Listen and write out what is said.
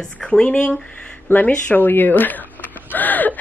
Cleaning. Let me show you.